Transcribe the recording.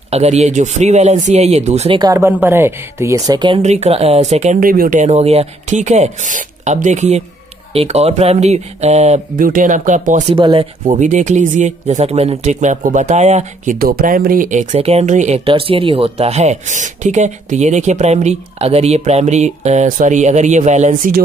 अगर ये जो फ्री वैलेंसी है ये दूसरे कार्बन पर है तो ये सेकेंडरी ब्यूटेन हो गया, ठीक है। अब देखिए एक और प्राइमरी ब्यूटेन आपका पॉसिबल है, वो भी देख लीजिए। जैसा कि मैंने ट्रिक में आपको बताया कि दो प्राइमरी, एक सेकेंडरी, एक टर्शियरी होता है, ठीक है। तो ये देखिए प्राइमरी, अगर ये प्राइमरी सॉरी अगर ये वैलेंसी जो